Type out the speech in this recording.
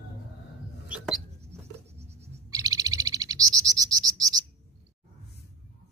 (no speech)